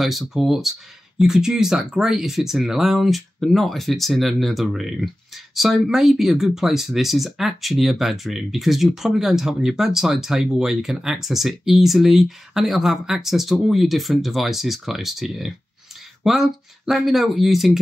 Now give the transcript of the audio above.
Support. You could use that great if it's in the lounge, but not if it's in another room. So maybe a good place for this is actually a bedroom, because you're probably going to have on your bedside table where you can access it easily, and it'll have access to all your different devices close to you. Well, let me know what you think.